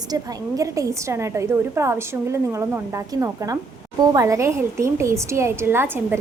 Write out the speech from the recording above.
ഭയങ്കര ടേസ്റ്റാണ് കേട്ടോ. ഇത് ഒരു പ്രാവശ്യമെങ്കിലും നിങ്ങളൊന്ന് ഉണ്ടാക്കി നോക്കണം. അപ്പോൾ വളരെ ഹെൽത്തിയും ടേസ്റ്റി ആയിട്ടുള്ള ചെമ്പരത്തി.